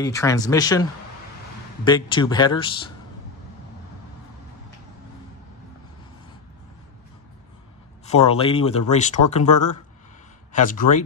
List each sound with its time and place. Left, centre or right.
0.0 s speech: centre
1.9 s speech: centre
8.0 s speech: centre
10.7 s speech: centre